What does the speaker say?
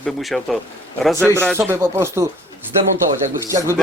By musiał to rozebrać. Sobie po prostu zdemontować, jakby.